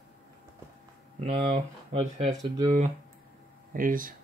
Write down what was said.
Now what you have to do is